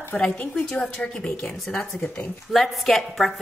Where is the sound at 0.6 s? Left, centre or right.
Centre.